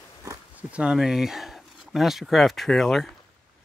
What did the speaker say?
It's on a Mastercraft trailer.